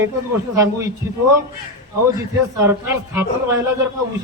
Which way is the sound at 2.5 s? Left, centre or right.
Centre.